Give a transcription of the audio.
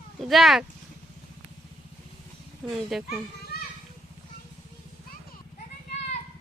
যাক। দেখুন।